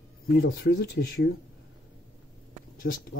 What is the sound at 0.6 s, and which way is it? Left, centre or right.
Speech, left.